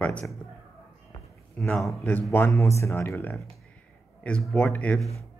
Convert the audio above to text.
Quite simple. Now there's one more scenario left, is what if